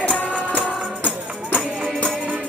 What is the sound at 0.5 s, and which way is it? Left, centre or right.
Music, left.